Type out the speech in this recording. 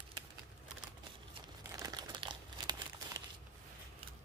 (no speech)